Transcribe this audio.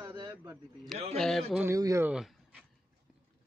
ایپ ہونی ہوئی ہو۔